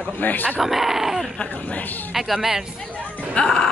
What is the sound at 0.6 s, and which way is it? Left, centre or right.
Speech, centre.